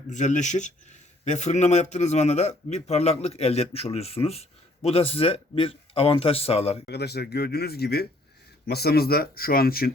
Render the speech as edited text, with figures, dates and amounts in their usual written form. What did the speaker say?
Güzelleşir ve fırınlama yaptığınız zaman da bir parlaklık elde etmiş oluyorsunuz. Bu da size bir avantaj sağlar. Arkadaşlar, gördüğünüz gibi masamızda şu an için